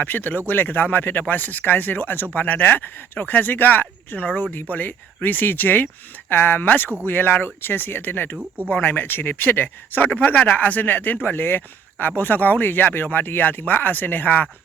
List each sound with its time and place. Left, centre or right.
0.0 s speech: left